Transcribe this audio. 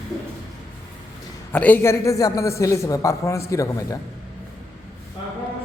আর এই গাড়িটা যে আপনাদের সেল হয়েছে ভাই, পারফরমেন্স কীরকম এটা?